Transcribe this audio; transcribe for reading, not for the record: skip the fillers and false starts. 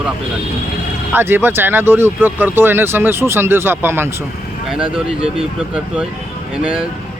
આપેલા છે. આ જે પણ ચાઇના દોરી ઉપયોગ કરતો હોય એને તમે શું સંદેશો આપવા માંગશો? ચાઇના દોરી જે બી ઉપયોગ કરતો હોય એને.